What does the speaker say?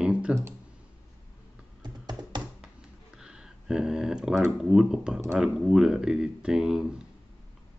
Largura, opa, largura ele tem.